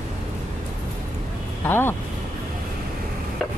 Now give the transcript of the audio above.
हाँ।